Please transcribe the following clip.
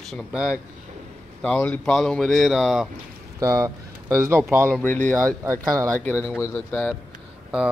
In the back. The only problem with it, there's no problem really. I kind of like it anyways like that.